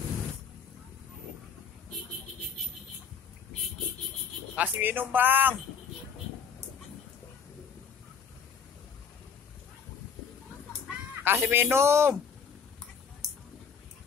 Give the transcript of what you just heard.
Kasih minum, Bang. Kasih minum.